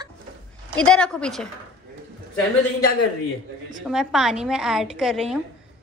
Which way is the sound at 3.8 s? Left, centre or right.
Centre.